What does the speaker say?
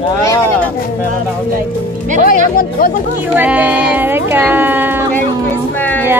Meron na ako. Oy, wag mo. Welcome. Merry Christmas. Yeah.